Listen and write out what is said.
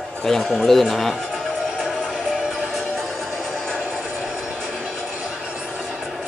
ก็ยังคงลื่นนะฮะ